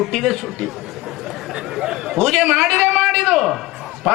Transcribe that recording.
ಸುಟ್ಟಿದೆ ಸುಟ್ಟಿದೆ. ಪೂಜೆ ಮಾಡಿದೆ ಮಾಡಿದು.